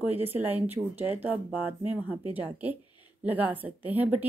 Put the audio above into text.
कोई जैसे लाइन छूट जाए तो आप बाद में वहाँ पे जाके लगा सकते हैं। बट।